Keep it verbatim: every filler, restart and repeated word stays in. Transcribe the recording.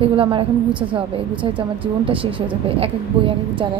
এগুলো আমার এখন গুছাতে হবে, গুছাইতে আমার জীবনটা শেষ হয়ে যাবে। এক এক বই এক এক জায়গায়।